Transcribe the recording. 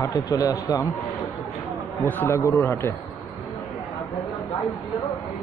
হাটে চলে আসলাম, বসিলা গরুর হাটে।